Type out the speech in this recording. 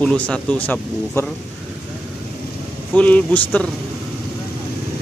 Subwoofer full booster.